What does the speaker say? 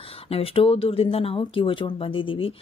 ನಾವು ಎಷ್ಟೋ ದೂರದಿಂದ ನಾವು ಕ್ಯೂ ಹಚ್ಕೊಂಡು ಬಂದಿದ್ದೀವಿ.